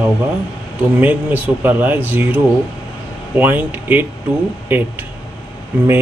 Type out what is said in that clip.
होगा तो मेग में शो कर रहा है 0.828।